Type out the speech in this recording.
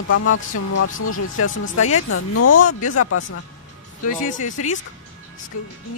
По максимуму обслуживать себя самостоятельно, но безопасно. То есть, если есть риск,